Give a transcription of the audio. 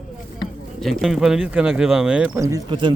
Dzięki pana Witka nagrywamy. Pan Witku ten.